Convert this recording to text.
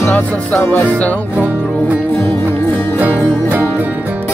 Nossa salvação comprou.